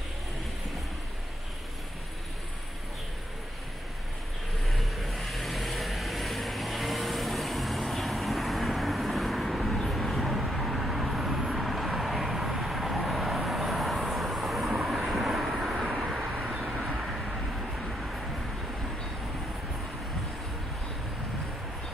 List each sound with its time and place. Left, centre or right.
4.6 s vehicle: centre
16.3 s vehicle: right
16.9 s vehicle: centre